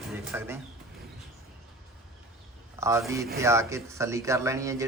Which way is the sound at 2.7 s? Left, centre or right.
Centre.